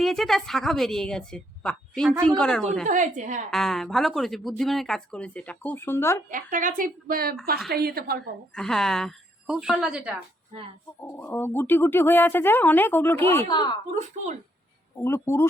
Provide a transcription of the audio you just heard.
দিয়েছে, তার শাখা বেরিয়ে গেছে। বাহ, পিঞ্চিং করার মধ্যে। তুলতে হয়েছে, হ্যাঁ। হ্যাঁ, ভালো করেছে, বুদ্ধিমানের কাজ করেছে, এটা খুব সুন্দর। একটা গাছে পাঁচটা ইয়েতে ফল পাবো। হ্যাঁ, খুব সুন্দর যেটা। হ্যাঁ। গুটি গুটি হয়ে আছে যে অনেক, ওগুলো কি? পুরুষ ফুল। ওগুলো পুরুষ।